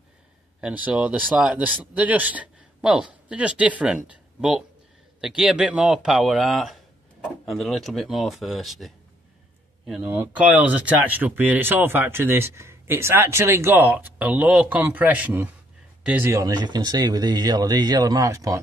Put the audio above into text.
And so they're just, well, they're just different, but they give a bit more power out and they're a little bit more thirsty. You know, coils attached up here. It's all factory this. It's actually got a low compression dizzy on, as you can see with these yellow marks point.